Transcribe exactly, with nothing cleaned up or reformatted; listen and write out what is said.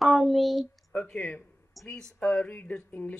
Army. Okay, please uh, read the English.